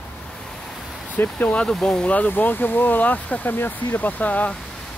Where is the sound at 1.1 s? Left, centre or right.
Left.